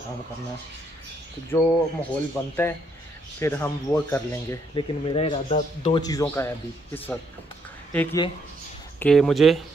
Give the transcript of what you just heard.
काम करना है, तो जो माहौल बनता है फिर हम वो कर लेंगे। लेकिन मेरा इरादा दो चीज़ों का है अभी इस वक्त। एक ये कि मुझे।